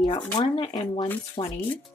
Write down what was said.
1 and 120.